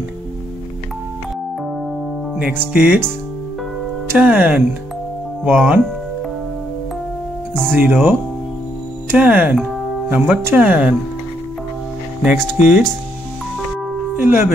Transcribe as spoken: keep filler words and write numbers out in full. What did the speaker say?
Next kids, ten. one, zero, ten. Number ten. Next kids, eleven.